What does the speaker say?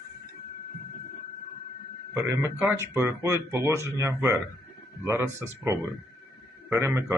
Перемикач переходить в положення вверх. Зараз все спробуємо. Перемикач.